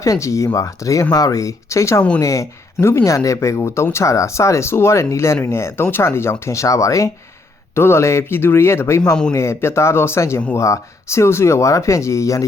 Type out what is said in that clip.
ဖြန့်ချီရေးမှာသတင်းအမှားတွေ၊ခြိမ်းခြောက်မှုနဲ့အနုပညာနယ်ပယ်ကိုအသုံးချတာစတဲ့ဆိုးဝါးတဲ့နည်းလမ်းတွေနဲ့အသုံးချနေကြောင်းထင်ရှားပါတယ်။သို့သော်လည်းပြည်သူတွေရဲ့သပိတ်မှောက်မှုနဲ့ပြတ်သားသောဆန့်ကျင်မှုဟာစစ်အုပ်စုရဲ့ဝါဒဖြန့်ချီရန်